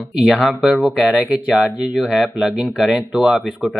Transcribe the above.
यहाँ पर वो कह रहा है कि चार्ज जो है प्लग इन करें तो आप इसको।